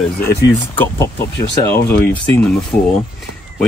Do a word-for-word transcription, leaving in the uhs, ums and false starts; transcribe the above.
If you've got pop tops yourselves or you've seen them before, when